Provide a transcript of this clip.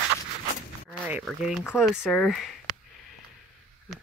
All right, we're getting closer.